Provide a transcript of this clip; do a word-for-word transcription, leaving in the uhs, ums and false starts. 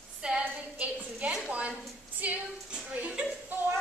Seven, eight. So again, one, two, three, four.